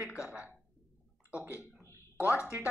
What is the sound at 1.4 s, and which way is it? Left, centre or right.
Speech, left.